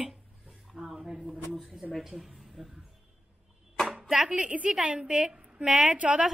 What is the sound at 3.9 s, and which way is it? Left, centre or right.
Music, centre.